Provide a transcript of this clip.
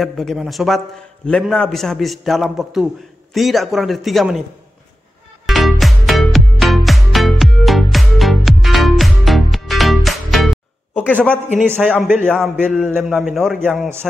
Bagaimana sobat, lemna bisa habis dalam waktu tidak kurang dari 3 menit. Oke sobat, ini saya ambil ya, ambil lemna minor yang saya